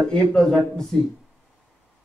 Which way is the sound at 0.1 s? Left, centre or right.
Centre.